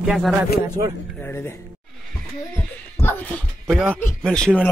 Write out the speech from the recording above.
क्या कर रहा है तू? छोड़, रहने दे भैया, मेरे सिर में।